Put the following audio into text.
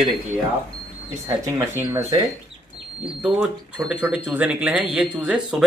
ये देखिए आप, इस हैचिंग मशीन में से ये दो छोटे छोटे चूजे निकले हैं। ये चूजे सुबह।